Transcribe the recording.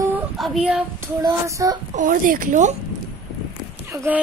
तो अभी आप थोड़ा सा और देख लो, अगर।